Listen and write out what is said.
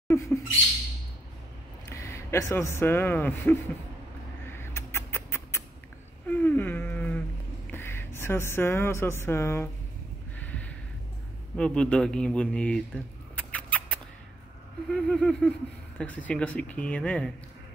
É Sansão. Sansão, Sansão. Meu bulldoguinho bonito. Tá se sentindo sequinha, né?